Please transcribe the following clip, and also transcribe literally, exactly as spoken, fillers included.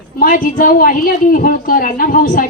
माझी जाऊ अहिल्यादेवी होळकर, अण्णाभाऊ साठे.